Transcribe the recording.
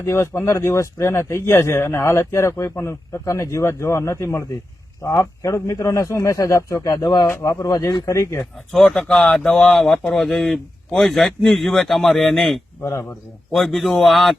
દિવસ 15 દિવસ સ્પ્રેને થઈ ગયા છે અને હાલ અત્યારે કોઈ પણ પ્રકારની જીવાત જોવા નથી મળતી. તો આપ ખેડૂત મિત્રોને શું મેસેજ આપશો કે આ દવા વાપરવા જેવી ખરી કે? 100% દવા વાપરવા જેવી, કોઈ જાતની જીવાત આમાં રહે નહીં. બરાબર છે. કોઈ બીજું આ.